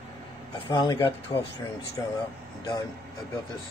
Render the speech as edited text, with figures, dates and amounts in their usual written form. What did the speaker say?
I finally got the 12 string strung up and done. I built this.